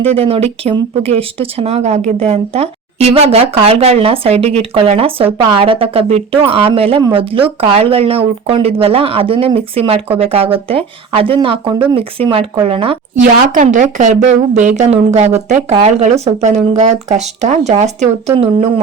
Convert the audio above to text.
ಬಂದಿದೆ ನೋಡಿ, ಕೆಂಪುಗೆ ಎಷ್ಟು ಚೆನ್ನಾಗಾಗಿದೆ ಅಂತ. ಇವಾಗ ಕಾಳುಗಳನ್ನ ಸೈಡಿಗೆ ಇಟ್ಕೊಳ್ಳೋಣ. ಸ್ವಲ್ಪ ಆರೋ ತನಕ ಬಿಟ್ಟು ಆಮೇಲೆ ಮೊದಲು ಕಾಳುಗಳನ್ನ ಉಟ್ಕೊಂಡಿದ್ವಲ್ಲ, ಅದನ್ನೇ ಮಿಕ್ಸಿ ಮಾಡ್ಕೋಬೇಕಾಗುತ್ತೆ. ಅದನ್ನ ಹಾಕೊಂಡು ಮಿಕ್ಸಿ ಮಾಡ್ಕೊಳ್ಳೋಣ. ಯಾಕಂದ್ರೆ ಕರ್ಬೇವು ಬೇಗ ನುಣ್ಗಾಗುತ್ತೆ, ಕಾಳುಗಳು ಸ್ವಲ್ಪ ನುಣ್ಗೋದ್ ಕಷ್ಟ, ಜಾಸ್ತಿ ಹೊತ್ತು ನುಣ್ಣಗ್.